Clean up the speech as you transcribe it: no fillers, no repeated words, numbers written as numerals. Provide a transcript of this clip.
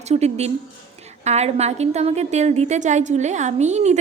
ছুটির দিন। আর মা কিন্তু আমাকে তেল দিতে চায় চুলে, আমিই নিতে।